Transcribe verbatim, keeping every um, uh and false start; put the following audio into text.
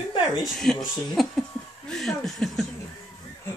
Embarrassed you were singing? You're embarrassed you were singing.